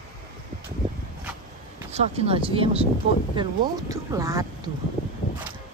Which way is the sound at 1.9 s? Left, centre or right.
Centre.